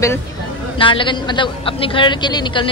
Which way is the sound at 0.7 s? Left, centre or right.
Centre.